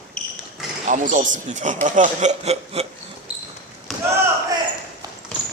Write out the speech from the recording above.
아무도 없습니다.